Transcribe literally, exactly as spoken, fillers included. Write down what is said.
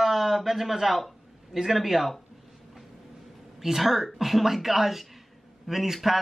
Uh, Benzema's out. He's gonna be out. He's hurt. Oh my gosh. Vinny's passed.